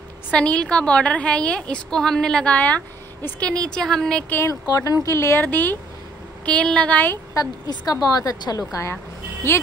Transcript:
सनील का बॉर्डर है ये, इसको हमने लगाया। इसके नीचे हमने केन कॉटन की लेयर दी, केन लगाई, तब इसका बहुत अच्छा लुक आया। ये।